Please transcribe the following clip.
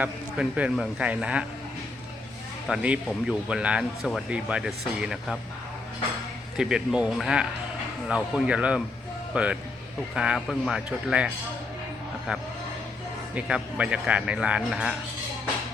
ครับเพื่อนๆเมืองไทยนะฮะ ตอนนี้ผมอยู่บนร้านสวัสดี by the Sea นะครับ11โมงนะฮะ เราเพิ่งจะเริ่มเปิดลูกค้าเพิ่งมาชุดแรก นะครับ นี่ครับบรรยากาศในร้านนะฮะ